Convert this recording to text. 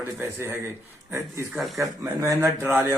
پیسے ہیگے۔ اس کر کے مینوں اینا ڈرا لیا۔